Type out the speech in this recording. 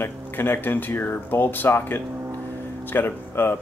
Connect into your bulb socket. It's got a